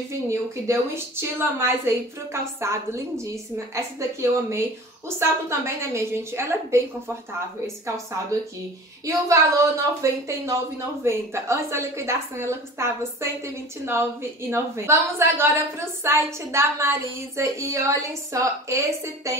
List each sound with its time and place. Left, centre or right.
0.3 s a woman's voice: right
14.5 s a woman's voice: right